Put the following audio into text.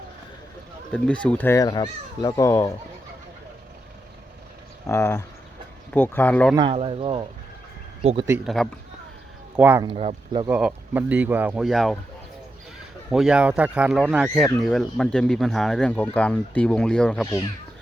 เป็นมิตซูแท้นะครับ แล้วก็ พวกคานล้อหน้าอะไรก็ ปกตินะครับ กว้างนะครับ แล้วก็มันดีกว่าหัวยาว หัวยาวถ้าคานล้อหน้าแคบนี่มันจะมีปัญหาในเรื่องของการตีวงเลี้ยวนะครับผม